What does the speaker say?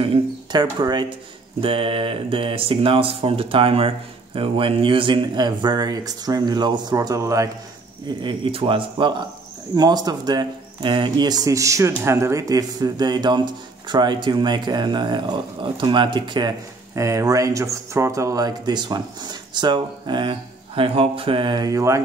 Interpret the signals from the timer when using a very extremely low throttle like it was. Well, most of the ESC should handle it if they don't try to make an automatic range of throttle like this one. So I hope you like.